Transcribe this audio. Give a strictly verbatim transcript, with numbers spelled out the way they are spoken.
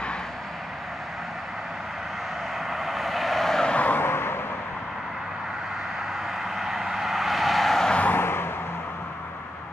(no speech)